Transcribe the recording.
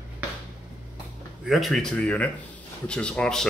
The entry to the unit, which is offset.